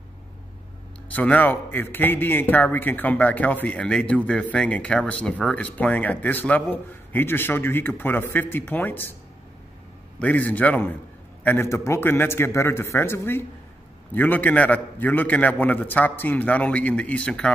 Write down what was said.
So now, if KD and Kyrie can come back healthy and they do their thing and Caris LeVert is playing at this level, he just showed you he could put up 50 points. Ladies and gentlemen, and if the Brooklyn Nets get better defensively, you're looking at one of the top teams not only in the Eastern Conference.